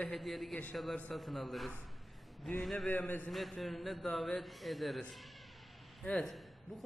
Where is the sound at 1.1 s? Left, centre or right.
Centre.